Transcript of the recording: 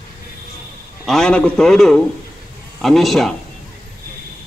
ఆయనకు తోడు అమిత్ షా.